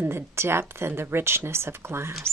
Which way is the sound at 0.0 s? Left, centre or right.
Right.